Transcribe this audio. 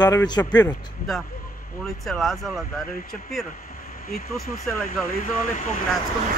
Lazarevića Pirot. Da, ulice Laza Lazarevića Pirot. I tu smo se legalizovali po gradskom.